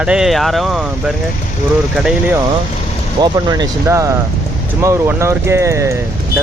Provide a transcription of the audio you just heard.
கடையை யாரும் பாருங்க, ஒரு ஒரு கடையிலையும் ஓப்பன் பண்ணி வச்சுருந்தா சும்மா ஒரு 1 ஹவருக்கே.